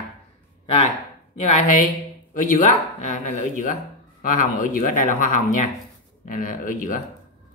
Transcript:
Rồi, như vậy thì ở giữa, này là ở giữa, hoa hồng ở giữa, đây là hoa hồng nha, đây là ở giữa.